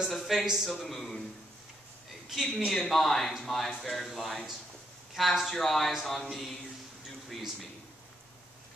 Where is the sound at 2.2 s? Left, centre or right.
Centre.